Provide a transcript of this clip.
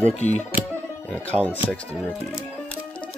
Rookie and a Collin Sexton rookie.